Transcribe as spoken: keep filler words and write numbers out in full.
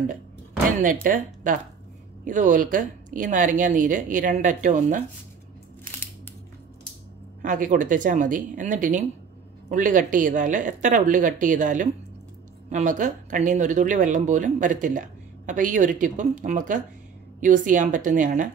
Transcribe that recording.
എന്നിട്ട് ദാ ഇതുപോൽക്ക് ഈ നാരങ്ങാ നീര് ഈ രണ്ടറ്റം ഒന്ന് ആക്കി കൊടുത്തേച്ചാൽ മതി. എന്നിട്ടിനിയും ഉള്ളി കട്ട് ചെയ്താൽ, എത്ര ഉള്ളി കട്ട് ചെയ്താലും നമുക്ക് കണ്ണിൽ നിന്ന് ഒരു തുള്ളി വെള്ളം പോലും വരത്തില്ല. അപ്പോൾ ഈ ഒരു ടിപ്പും നമുക്ക് യൂസ് ചെയ്യാൻ പറ്റുന്നതാണ്.